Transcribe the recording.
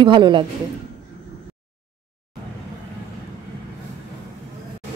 ভালো লাগবে।